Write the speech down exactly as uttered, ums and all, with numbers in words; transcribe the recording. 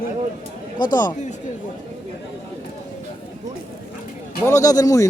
কত বলো যাদের মুহি।